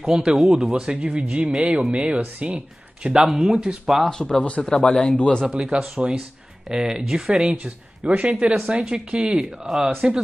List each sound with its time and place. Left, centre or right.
0.0 s speech: centre
1.5 s speech: centre
3.0 s speech: centre
4.1 s speech: centre
4.6 s speech: centre
5.5 s speech: centre
6.7 s speech: centre
8.2 s speech: right